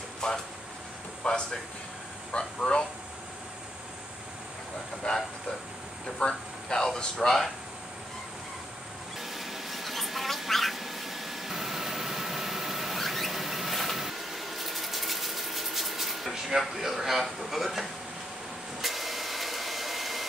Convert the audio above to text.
Plastic front grill. I'm going to come back with a different towel this dry. Finishing up the other half of the hood.